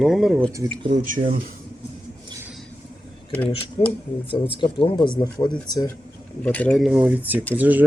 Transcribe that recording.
Номер, от відкручуємо кришку. Заводська пломба знаходиться в батарейному відсіку.